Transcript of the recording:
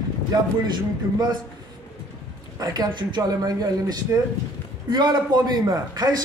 Gap bo'lishi mumkin emas. Akam shunchalik menga ilinishdi. Uyalib qolmayman. Qaysi.